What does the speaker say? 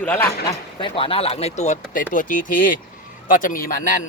อยู่แล้วล่ะนะซ้ายขวาหน้าหลังในตัว GT ก็จะมีมาแน่น